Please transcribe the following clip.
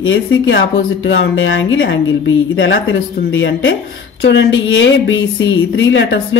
ఏసీకి ఆపోజిట్గా ఉండే angle angle B. ఇది ఎలా తెలుస్తుంది అంటే చూడండి, ABC 3 లెటర్స్లో.